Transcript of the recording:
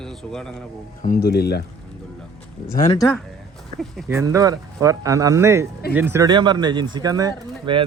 സുഖമാണ്, അങ്ങനെ പോകും. അൽഹംദുലില്ലാ. സാനിട്ടാ എന്താ അന്ന് ജിൻസിനോട് ഞാൻ പറഞ്ഞേ, ജിൻസിക്ക് അന്ന്.